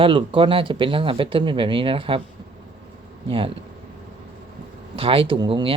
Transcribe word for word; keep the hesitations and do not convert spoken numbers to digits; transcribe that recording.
ถ้าหลุดก็น่าจะเป็นลักษณะ pattern เป็นแบบนี้นะครับ เนี่ย ท้ายถุงตรงเนี้ย